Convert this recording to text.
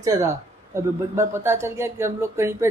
अच्छा था। अब एक बार पता चल गया कि हम लोग कहीं पे।